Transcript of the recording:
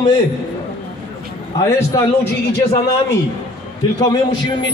My. A reszta ludzi idzie za nami. Tylko my musimy mieć